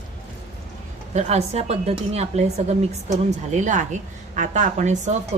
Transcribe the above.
तर अशा पद्धतीने आपलं हे सगळं मिक्स करून झालेलं आहे. आता आपण हे सर्व.